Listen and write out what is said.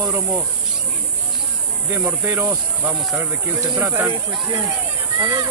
De Morteros. Vamos a ver de quién se tratan.